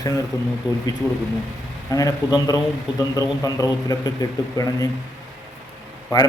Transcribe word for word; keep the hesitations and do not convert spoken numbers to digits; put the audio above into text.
നിർത്തുന്നു, തോൽപ്പിച്ചു കൊടുക്കുന്നു. അങ്ങനെ കുതന്ത്രവും കുതന്ത്രവും തന്ത്രവുത്തിലൊക്കെ കെട്ട് പിണഞ്ഞ്.